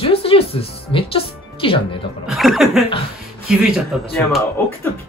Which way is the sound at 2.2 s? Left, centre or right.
Centre.